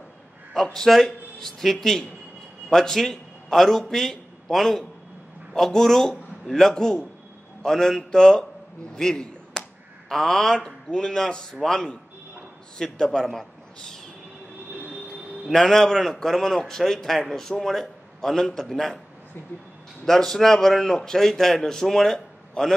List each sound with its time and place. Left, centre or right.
0.7 s a man's voice: centre
8.9 s a sound: centre
10.0 s a man's voice: centre
15.5 s a man's voice: centre
20.1 s a man's voice: centre